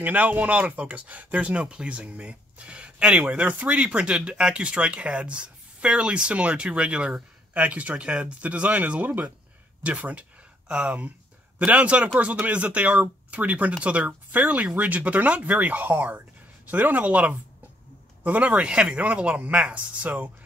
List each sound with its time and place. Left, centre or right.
0.0 s speech: right